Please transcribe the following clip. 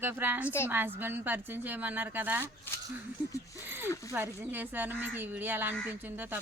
Okay friends, మా husband పరిచయం చేయమన్నారు కదా, పరిచయం చేశాను. మీకు ఈ వీడియో ఎలా అనిపించిందో.